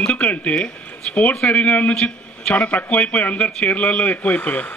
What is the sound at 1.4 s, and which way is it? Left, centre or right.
A man's voice, left.